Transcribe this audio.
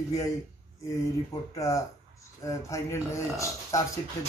CBI এই রিপোর্টটা final চার্জশিটটা।